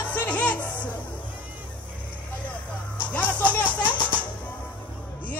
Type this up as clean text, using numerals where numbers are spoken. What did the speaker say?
Hits. You understand what I say?